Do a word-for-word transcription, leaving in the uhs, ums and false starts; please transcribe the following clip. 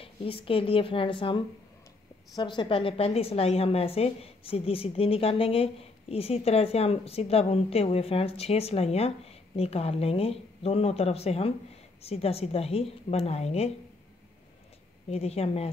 इसके लिए फ्रेंड्स हम सबसे पहले पहली सिलाई हम ऐसे सीधी सीधी निकालेंगे। इसी तरह से हम सीधा बुनते हुए फ्रेंड्स छः सिलाइयाँ निकाल लेंगे। दोनों तरफ से हम सीधा सीधा ही बनाएंगे। ये देखिए हम।